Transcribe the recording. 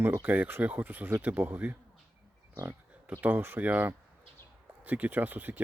Окей, якщо я хочу служити Богові, так, то того, що я стільки часу, скільки